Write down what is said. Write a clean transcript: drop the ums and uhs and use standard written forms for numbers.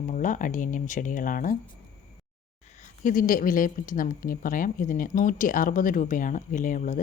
ഉള്ള അഡീനിയം ചെടികളാണ്. ഇതിന്റെ വിലയെപ്പറ്റി നമുക്കിനി പറയാം. ഇതിന് 160 രൂപയാണ് വിലയുള്ളത്.